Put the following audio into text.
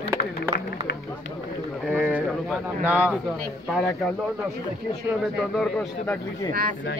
Παρακαλώ να συνεχίσουμε με τον όργο στην Αγγλική.